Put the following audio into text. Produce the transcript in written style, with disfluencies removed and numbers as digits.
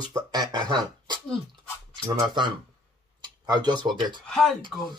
You understand? I just forget. Hi, God.